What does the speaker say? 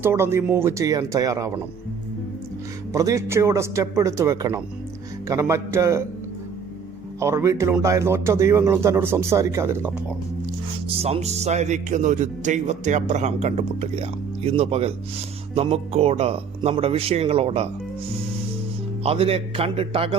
നീ മൂവ് ചെയ്യാൻ തയ്യാറാവണം. പ്രതീക്ഷയോടെ സ്റ്റെപ്പ് എടുത്ത് വെക്കണം. കാരണം മറ്റ് അവർ വീട്ടിലുണ്ടായിരുന്ന ഒറ്റ ദൈവങ്ങളും തന്നോട് സംസാരിക്കാതിരുന്നപ്പോൾ സംസാരിക്കുന്ന ഒരു ദൈവത്തെ അബ്രഹാം കണ്ടുമുട്ടുകയാണ്. ഇന്ന് പകൽ നമുക്കോട്, നമ്മുടെ വിഷയങ്ങളോട്, അതിനെ കണ്ടിട്ട്.